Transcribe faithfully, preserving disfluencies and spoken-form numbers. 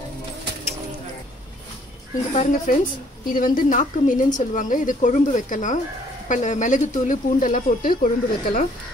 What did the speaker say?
இங்கே பாருங்க ஃப்ரெண்ட்ஸ், இது வந்து நாக்கு மீனுன்னு சொல்லுவாங்க. இது கொழும்பு வைக்கலாம், பல மிளகுத்தூள் பூண்டெல்லாம் போட்டு கொழும்பு வைக்கலாம்.